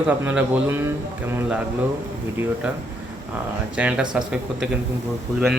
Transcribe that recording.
আপনারা বলুন কেমন লাগলো ভিডিওটা, আর চ্যানেলটা সাবস্ক্রাইব করতে কিন্তু ভুলবেন না।